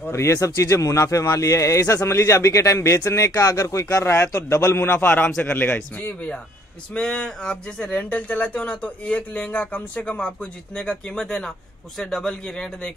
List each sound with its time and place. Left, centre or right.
0.1 s speech: left
4.9 s a man's voice: left